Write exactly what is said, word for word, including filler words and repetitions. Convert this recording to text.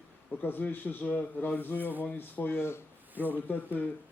Okazuje się, że realizują oni swoje priorytety.